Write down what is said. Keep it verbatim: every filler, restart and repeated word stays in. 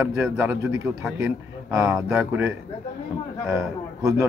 যারা যদি কেউ থাকেন দয়া করে খোঁজ নেওয়ার।